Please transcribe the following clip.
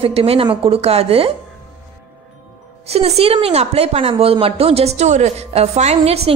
எஃபெக்ட்டுமே நமக்கு கொடுக்காது. ஸோ இந்த சீரம் நீங்கள் அப்ளை பண்ணும்போது மட்டும் ஜஸ்ட் ஒரு 5 மினிட்ஸ்.